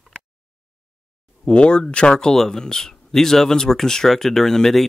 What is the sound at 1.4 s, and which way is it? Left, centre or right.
Speech, left.